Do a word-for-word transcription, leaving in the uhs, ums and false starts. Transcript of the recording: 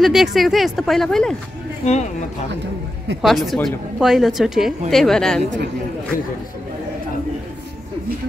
देखिसकेको थियो यस्तो पहिला पहिला? फर्स्ट पहिलोचोटि है, त्यही भएर हामी।